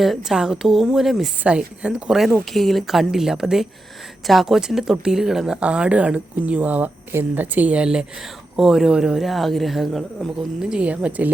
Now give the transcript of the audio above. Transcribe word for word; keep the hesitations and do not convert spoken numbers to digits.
ചാ തോമുവിനെ മിസ്സായി. ഞാൻ കുറേ നോക്കിയെങ്കിലും കണ്ടില്ല. അപ്പോൾ ദേ ചാക്കോച്ചന്റെ തൊട്ടിയിൽ കിടന്ന് ആടുകയാണ് കുഞ്ഞുവാവ. എന്താ ചെയ്യാല്ലേ, ഓരോരോരോ ആഗ്രഹങ്ങൾ, നമുക്കൊന്നും ചെയ്യാൻ പറ്റില്ല.